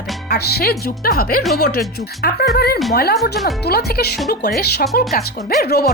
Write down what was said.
আর সেই যুগটা হবে রোবটের যুগ। আপনার বাড়ির ময়লা আবর্জনা তোলা থেকে শুরু করে সকল কাজ করবে রোবট।